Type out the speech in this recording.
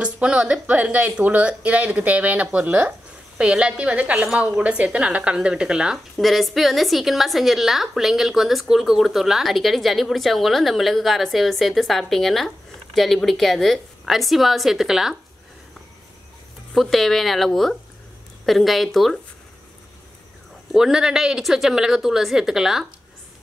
ஒரு ஸ்பூன் வந்து பெருங்காயத்தூள். இதான் இதுக்கு தேவையான பொருள். இப்போ எல்லாத்தையும் வந்து கடல மாவு கூட சேர்த்து நல்லா கலந்து விட்டுக்கலாம். இந்த ரெசிபி வந்து சீக்கிரமாக செஞ்சிடலாம். பிள்ளைங்களுக்கு வந்து ஸ்கூலுக்கு கொடுத்துடலாம். அடிக்கடி சளி பிடிச்சவங்களும் இந்த மிளகு காரம் சேர்த்து சாப்பிட்டீங்கன்னா சளி பிடிக்காது. அரிசி மாவு சேர்த்துக்கலாம். உப்பு தேவையான அளவு, பெருங்காயத்தூள், 1-2 இடித்து வச்ச மிளகுத்தூளை சேர்த்துக்கலாம்.